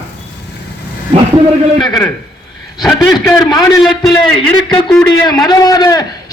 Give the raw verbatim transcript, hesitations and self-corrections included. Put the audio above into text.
மற்றவர்களை இருக்கிறது. சத்தீஸ்கர் மாநிலத்திலே இருக்கக்கூடிய மதவாத.